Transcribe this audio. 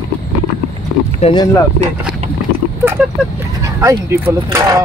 Yan yan lang. Ay, hindi pala ito.